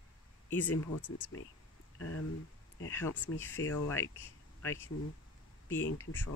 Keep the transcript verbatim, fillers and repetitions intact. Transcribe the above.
is important to me. Um, it helps me feel like I can be in control.